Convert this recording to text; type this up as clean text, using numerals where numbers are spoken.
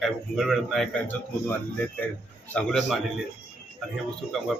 काय मंगळवेढ्यात आहे, काय जतमधून आलेले आहेत, काय सांगोल्यातून आलेले आहेत आणि हे वस्तू कामगार.